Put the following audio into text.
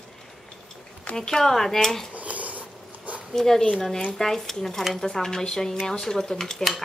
ね、今日はね、緑のね、大好きなタレントさんも一緒にね、お仕事に来てる。